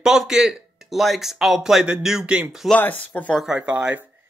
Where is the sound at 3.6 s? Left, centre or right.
Centre.